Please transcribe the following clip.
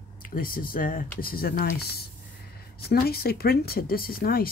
This is a nice, it's nicely printed. This is nice.